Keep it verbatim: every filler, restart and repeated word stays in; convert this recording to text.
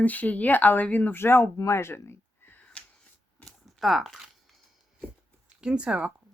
Ще є, але він вже обмежений. Так. Кінцева.